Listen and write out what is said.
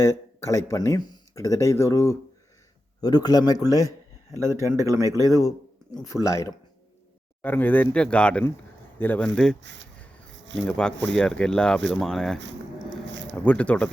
Collect பண்ணி கிட்டத்தட்ட இது ஒரு கிழமைக்குள்ளே அல்லது 2 கிழமைக்குள்ளே இது ஃபுல்லாயிரும். பாருங்கள், இது என்ற கார்டன். இதில் வந்து நீங்கள் பார்க்கக்கூடிய இருக்க எல்லா விதமான வீட்டு தோட்டத்தில்.